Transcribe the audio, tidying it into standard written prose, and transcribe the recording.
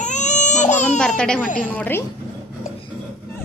ಮೊಮ್ಮಗನ birthday ಹೊಂಟೀವಿ ನೋಡ್ರಿ.